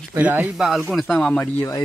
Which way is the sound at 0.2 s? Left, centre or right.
Right.